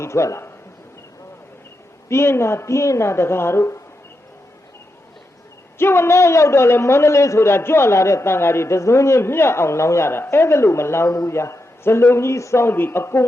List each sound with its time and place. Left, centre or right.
0.0 s a man's voice: left
2.0 s a man's voice: left
5.8 s a man's voice: left